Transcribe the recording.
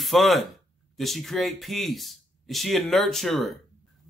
Fun? Does she create peace? Is she a nurturer?